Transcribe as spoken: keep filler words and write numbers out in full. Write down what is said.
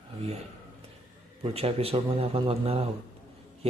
हवी आहे. पुढच्या एपिसोडमध्ये आपण बघणार आहोत की.